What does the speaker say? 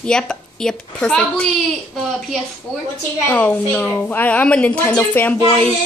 Yep, perfect. Probably the PS4. What's your guys' Oh no, I'm a Nintendo fanboy.